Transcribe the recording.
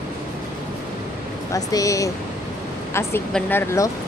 Pasti asik bener loh.